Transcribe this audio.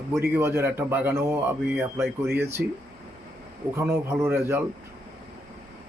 বৈরাগীবাজার একটা বাগানেও আমি অ্যাপ্লাই করিয়েছি, ওখানেও ভালো রেজাল্ট।